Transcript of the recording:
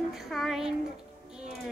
Kind.